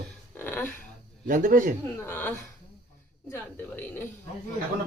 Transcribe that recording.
জানতে পেরেছেন? না, জানতে পারিনি। এখন।